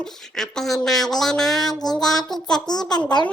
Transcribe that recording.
आता ह्या नागल्या ना घेऊन जायला लागतील चटणी तर दळून.